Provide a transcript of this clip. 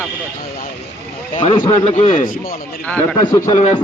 పనిష్మెంట్లకి పెద్ద శిక్షలు వేస్తారు.